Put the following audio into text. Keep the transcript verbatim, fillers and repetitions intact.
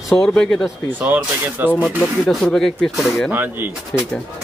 सौ रुपये के दस पीस। सौ रुपये के दस। तो मतलब कि दस रुपये का एक पीस पड़ेगा ना? हाँ जी। ठीक है।